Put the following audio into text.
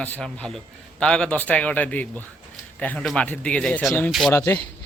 সেরকম ভালো, তাও একবার 10টা 11টায় দেখবো। তো এখন একটু মাঠের দিকে যাই, চলো। আমি পড়াতে।